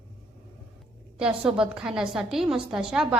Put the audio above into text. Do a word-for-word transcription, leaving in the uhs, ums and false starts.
त्यासोबत खाण्यासाठी मस्त अशा.